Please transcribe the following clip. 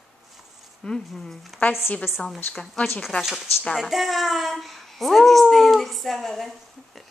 Угу. Спасибо, солнышко. Очень хорошо почитала. Да-да. Смотри, что я нарисовала.